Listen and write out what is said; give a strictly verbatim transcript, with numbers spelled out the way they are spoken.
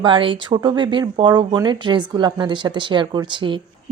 এবার এই ছোট বেবির বড় বোনের ড্রেসগুলো আপনাদের সাথে শেয়ার করছি।